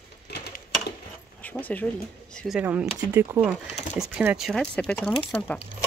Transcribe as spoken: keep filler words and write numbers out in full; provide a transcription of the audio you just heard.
Franchement, c'est joli. Si vous avez une petite déco, hein, esprit naturel, ça peut être vraiment sympa.